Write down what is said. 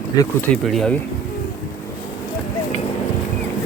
લીખું થઈ પડી આવી.